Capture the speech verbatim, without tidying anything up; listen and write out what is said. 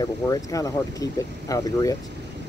Everywhere. It's kinda hard to keep it out of the grits.